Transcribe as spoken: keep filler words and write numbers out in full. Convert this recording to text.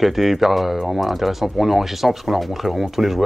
Qui a été hyper euh, vraiment intéressant pour nous, enrichissant, parce qu'on a rencontré vraiment tous les joueurs.